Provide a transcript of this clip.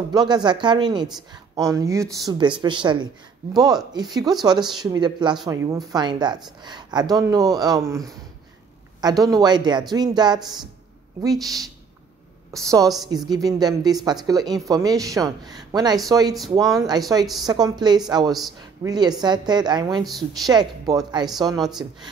Bloggers are carrying it on YouTube especially. But if you go to other social media platforms, you won't find that. I don't know why they are doing that. Which source is giving them this particular information? When I saw it one, I saw it second place, I was really excited. I went to check, but I saw nothing.